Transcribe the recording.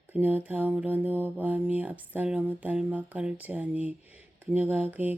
그녀 다음으로 르호보암이 압살롬의 딸 마아가를 취하니 그녀가 그의